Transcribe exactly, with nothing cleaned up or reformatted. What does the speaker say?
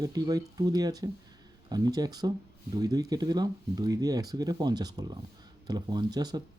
T by two দিয়ে আছে, আর নিচে একশো, দুই দুই কেটে দিলাম, দুই দিয়ে একশো কেটে পঞ্চাশ করলাম, তাহলে পঞ্চাশ আর।